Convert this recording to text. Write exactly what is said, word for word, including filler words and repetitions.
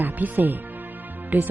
าภิเษก โดย